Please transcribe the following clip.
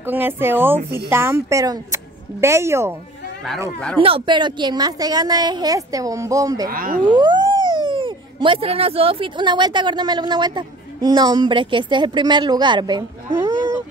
Con ese outfit tan, pero bello. Claro, claro. No, pero quien más se gana es este bombón, ve. Ah. Uy. Muéstranos su outfit. Una vuelta, Gordamelo, una vuelta. No, hombre, que este es el primer lugar, ve.